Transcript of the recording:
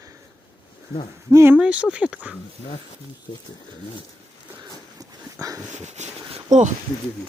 На, Ні, я маю салфетку. На собі салфетка, на. О,